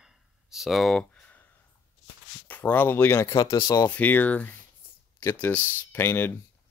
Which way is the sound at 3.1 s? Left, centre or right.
Left.